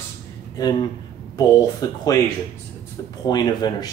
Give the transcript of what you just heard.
in both equations. It's the point of intersection.